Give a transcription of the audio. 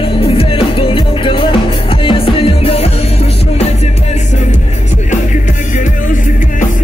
Уверен был, не лгала, а если не лгала, то что мне теперь сам? Все ярко так горело, сжигая.